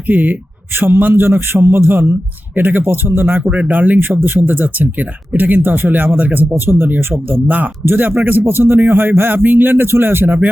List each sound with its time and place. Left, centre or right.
0.1 s speech: right
3.4 s speech: right
6.5 s speech: right